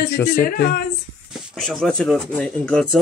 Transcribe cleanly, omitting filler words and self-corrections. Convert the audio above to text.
Șosete. Așa, fraților, ne încălțăm.